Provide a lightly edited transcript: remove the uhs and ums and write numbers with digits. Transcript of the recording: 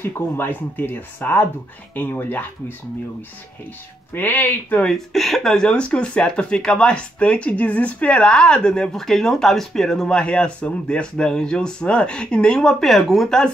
Ficou mais interessado em olhar para os meus respeitos. Nós vemos que o Seto fica bastante desesperado, né? Porque ele não estava esperando uma reação dessa da Angel San e nenhuma pergunta.